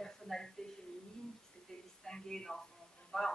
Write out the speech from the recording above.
Personnalité féminine qui s'était distinguée dans son combat.